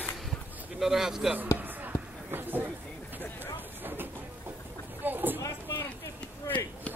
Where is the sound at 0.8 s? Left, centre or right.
Centre.